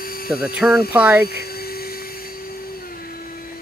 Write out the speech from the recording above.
To the turnpike.